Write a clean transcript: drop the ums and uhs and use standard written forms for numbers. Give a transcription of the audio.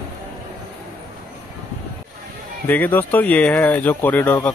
देखिए दोस्तों, ये है जो कॉरिडोर का।